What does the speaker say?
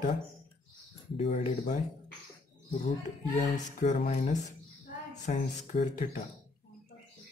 Divided by root n square minus sine square theta.